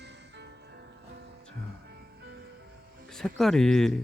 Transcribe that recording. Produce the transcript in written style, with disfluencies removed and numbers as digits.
자, 색깔이.